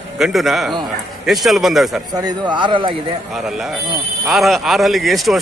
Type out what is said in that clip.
ಗಂಡುನಾ? ಎಷ್ಟಲ್ಲಿ ಬಂದವೆ sir? Sir, ಇದು ಆರಲ್ಲಾಗಿದೆ. ಆರಲ್ಲ? ಆರಲ್ಲಿಗೆ ಎಷ್ಟು ವರ್ಷ?